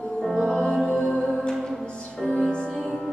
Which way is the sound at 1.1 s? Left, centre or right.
Centre.